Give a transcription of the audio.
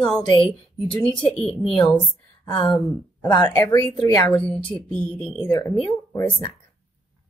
All day, you do need to eat meals. About every 3 hours, you need to be eating either a meal or a snack.